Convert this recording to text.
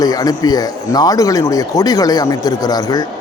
அனுப்பிய நாடுகளினுடைய கொடிகளை அமைத்திருக்கிறார்கள்.